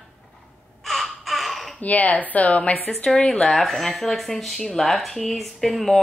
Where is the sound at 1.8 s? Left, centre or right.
Left.